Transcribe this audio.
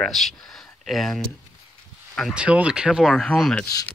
And until the Kevlar helmets